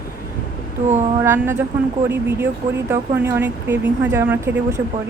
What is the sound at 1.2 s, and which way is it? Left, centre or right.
Speech, centre.